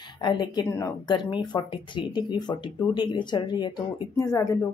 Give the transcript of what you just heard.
लेकिन गर्मी 43 degree 42 degree चल रही है, तो इतने ज़्यादा लोग।